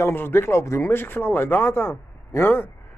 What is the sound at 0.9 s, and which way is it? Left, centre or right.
A man's voice, left.